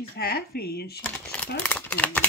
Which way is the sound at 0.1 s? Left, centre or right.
Left.